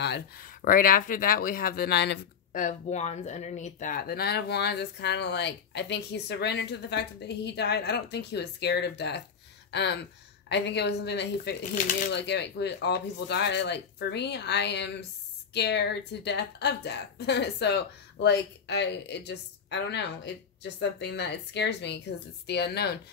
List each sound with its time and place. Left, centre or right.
0.0 s speech: left
11.7 s speech: left
12.1 s speech: left